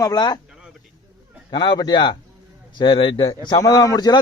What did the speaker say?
மாப்பிள கனவாப்பட்டியா? சரி ரைட்டு. சம்மதமா முடிச்சலா?